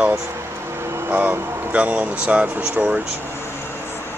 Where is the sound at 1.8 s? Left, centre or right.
Right.